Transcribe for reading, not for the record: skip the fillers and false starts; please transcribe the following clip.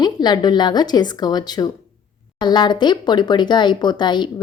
లడ్డూల్లాగా చేసుకోవచ్చు. చల్లారితే పొడి పొడిగా అయిపోతాయి.